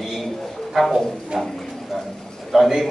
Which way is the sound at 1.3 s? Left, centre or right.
Centre.